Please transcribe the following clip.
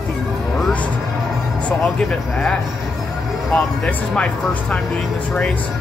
The worst, so I'll give it that. This is my first time doing this race.